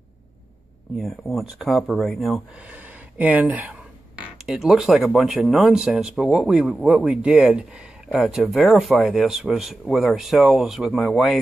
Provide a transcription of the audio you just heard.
Yeah, it wants copper right now. And it looks like a bunch of nonsense, but what we did to verify this was with ourselves, with my wife.